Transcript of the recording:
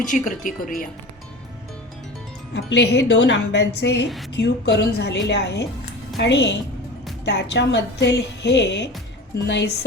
पुढची कृती करूया. आपले हे दोन आंब्यांचे क्यूब करून झालेले आहेत आणि त्याच्यामधील हे.